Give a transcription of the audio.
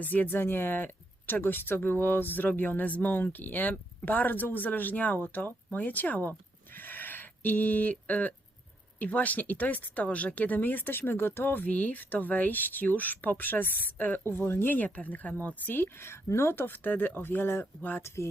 Zjedzenie czegoś, co było zrobione z mąki, nie? Bardzo uzależniało to moje ciało. I właśnie, i to jest to, że kiedy my jesteśmy gotowi w to wejść już poprzez uwolnienie pewnych emocji, no to wtedy o wiele łatwiej.